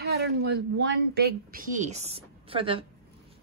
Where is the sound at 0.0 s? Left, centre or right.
Right.